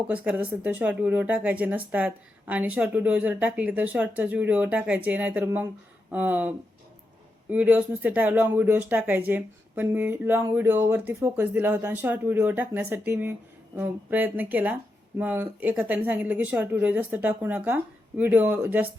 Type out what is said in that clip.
Focus करत असेल तर शॉर्ट व्हिडिओ टाकायचे नसतात आणि शॉर्ट व्हिडिओ जर टाकले तर शॉर्टचाच व्हिडिओ टाकायचे, नाहीतर मग व्हिडिओज नुसते लाँग व्हिडिओज टाकायचे. पण मी लाँग व्हिडिओवरती फोकस दिला होता आणि शॉर्ट व्हिडिओ टाकण्यासाठी मी प्रयत्न केला. मग एका त्यांनी सांगितलं की शॉर्ट व्हिडिओ जास्त टाकू नका, व्हिडिओ जास्त.